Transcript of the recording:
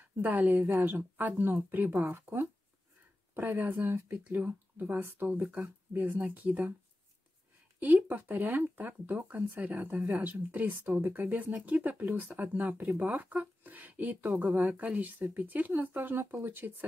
Далее вяжем одну прибавку, провязываем в петлю 2 столбика без накида. И повторяем так до конца ряда. Вяжем 3 столбика без накида плюс 1 прибавка. И итоговое количество петель у нас должно получиться.